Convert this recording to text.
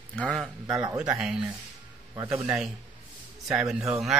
Đó, người ta lỗi ta hàng nè, qua tới bên đây xài bình thường ha.